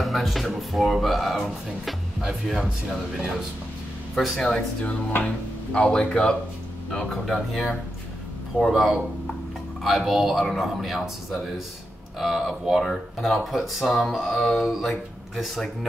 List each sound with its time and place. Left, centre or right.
0.0 s speech: centre
4.4 s speech: centre
6.9 s speech: centre
12.2 s speech: centre